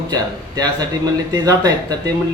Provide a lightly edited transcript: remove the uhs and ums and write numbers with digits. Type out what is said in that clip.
उपचार त्यासाठी म्हणले ते जात आहेत, तर ते म्हणले.